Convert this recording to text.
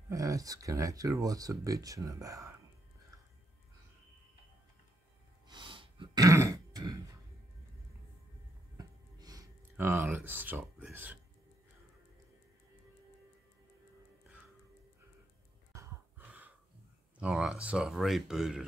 Yeah, it's connected. What's it bitching about? Oh, let's stop this. Alright, so I've rebooted.